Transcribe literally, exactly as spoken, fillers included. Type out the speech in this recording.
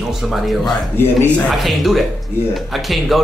On somebody else. Right. Yeah, me. I can't do that. Yeah. I can't go.